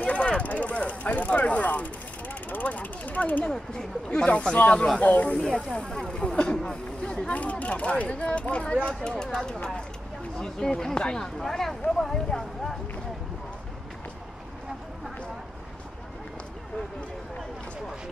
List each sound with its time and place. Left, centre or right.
0.0 s a sound: left
0.4 s speech: left
4.1 s speech: left
5.5 s speech: centre